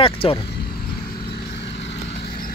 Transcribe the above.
Tractor.